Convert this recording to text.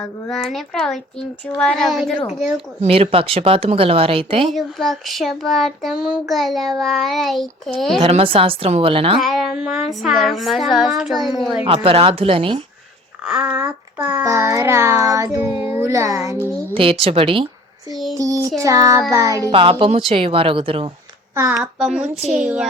బాగుగానే ప్రవర్తించు వారగుదురు. మీరు పక్షపాతము గలవారైతే, మీరు పక్షపాతము గలవారైతే, ధర్మశాస్త్రము వలన ధర్మశాస్త్రము వలన అపరాధులని అపరాధులని తీర్చబడి తీర్చబడి పాపము చేయువారగుదురు. పాపము.